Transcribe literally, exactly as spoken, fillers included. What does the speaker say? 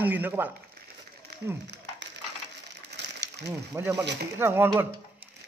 Nghìn nữa các bạn. Ừ. Ừ, bánh dưa mận của chị rất là ngon luôn.